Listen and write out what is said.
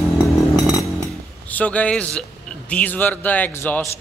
So guys, these were the exhaust.